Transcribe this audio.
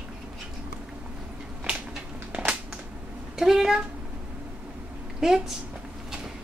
飛べるの？おやつ。